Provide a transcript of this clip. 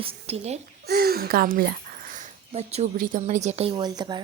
স্টিলের গামলা বা চুবড়ি, তোমরা যেটাই বলতে পারো।